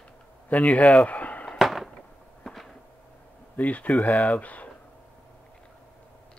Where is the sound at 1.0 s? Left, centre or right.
Left.